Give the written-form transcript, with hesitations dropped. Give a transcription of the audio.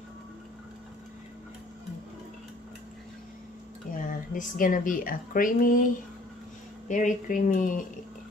Yeah, this is gonna be a creamy, very creamy.